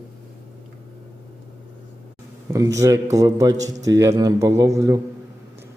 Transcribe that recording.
Отже, як ви бачите, я риболовлю.